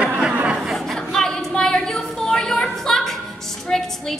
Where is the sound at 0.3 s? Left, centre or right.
Right.